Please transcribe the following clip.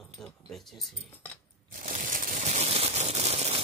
Udah BC sih.